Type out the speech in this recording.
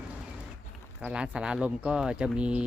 ก็ร้านสาราลมก็จะมี